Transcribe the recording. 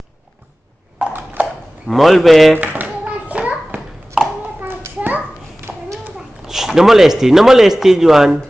Molt bé. No molestis, no molestis, Joan.